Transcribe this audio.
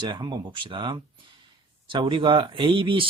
한번 봅시다. 자, 우리가 A, B,